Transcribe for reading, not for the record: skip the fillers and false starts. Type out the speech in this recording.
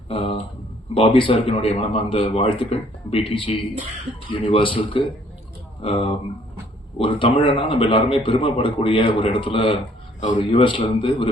Bobby சாருக்கு என்னுடைய மனமார்ந்த வாழ்த்துக்கள். பிடிஜி யூனிவர்சலுக்கு ஒரு தமிழனா நம்ம எல்லாருமே பெருமைப்படக்கூடிய ஒரு இடத்துல அவர் யூஎஸ்ல இருந்து ஒரு